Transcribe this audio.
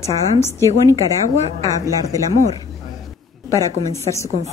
Adams llegó a Nicaragua a hablar del amor. Para comenzar su conferencia.